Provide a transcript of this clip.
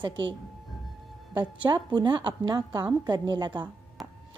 सके। बच्चा पुनः अपना काम करने लगा।